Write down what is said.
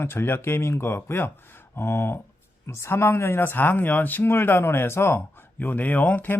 전략 게임인 것 같고요. 3학년이나 4학년 식물단원에서 요 내용.